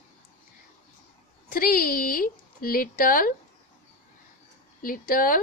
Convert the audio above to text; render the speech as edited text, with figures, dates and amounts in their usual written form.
Three little little.